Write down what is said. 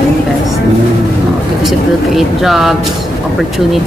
Invest. Because it will create jobs, opportunities.